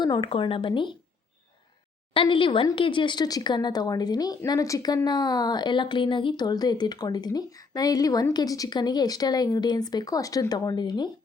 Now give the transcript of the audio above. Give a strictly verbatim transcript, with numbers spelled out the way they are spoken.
ನೋಡ್ಕೊಳ್ಳೋಣ ಬನ್ನಿ. ನಾನಿಲ್ಲಿ ಒನ್ ಕೆ ಜಿಯಷ್ಟು ಚಿಕನ್ನ ತೊಗೊಂಡಿದ್ದೀನಿ. ನಾನು ಚಿಕನ್ನ ಎಲ್ಲ ಕ್ಲೀನಾಗಿ ತೊಳೆದು ಎತ್ತಿಟ್ಕೊಂಡಿದ್ದೀನಿ. ನಾನು ಇಲ್ಲಿ one K G ಚಿಕನ್ನಿಗೆ ಎಷ್ಟೆಲ್ಲ ಇಂಗ್ರೀಡಿಯೆಂಟ್ಸ್ ಬೇಕೋ ಅಷ್ಟನ್ನು ತೊಗೊಂಡಿದ್ದೀನಿ.